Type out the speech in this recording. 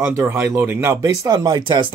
under high loading. Now, based on my test,